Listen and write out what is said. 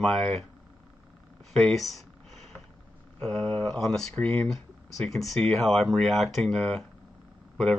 My face on the screen so you can see how I'm reacting to whatever.